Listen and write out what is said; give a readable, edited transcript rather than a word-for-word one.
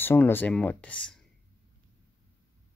Son los emotes.